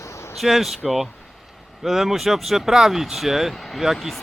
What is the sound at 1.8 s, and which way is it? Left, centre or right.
Speech, centre.